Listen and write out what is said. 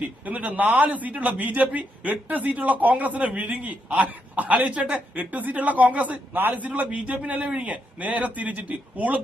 എന്നിട്ട് 4 സീറ്റുള്ള BJP 8 സീറ്റുള്ള കോൺഗ്രസിനെ വിഴുങ്ങി. ആലോചിച്ചട്ടെ, 8 സീറ്റുള്ള കോൺഗ്രസ് 4 സീറ്റുള്ള BJPനല്ലേ വിഴുങ്ങിയ. നേരെ തിരിച്ചിട്ട്.